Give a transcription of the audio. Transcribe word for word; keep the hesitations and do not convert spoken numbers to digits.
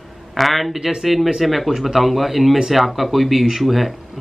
And जैसे इनमें से मैं कुछ बताऊंगा, इनमें से आपका कोई भी इशू है।